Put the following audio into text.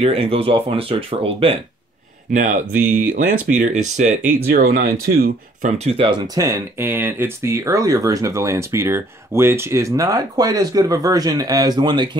And goes off on a search for Old Ben. Now, the Landspeeder is set 8092 from 2010, and it's the earlier version of the Landspeeder, which is not quite as good of a version as the one that came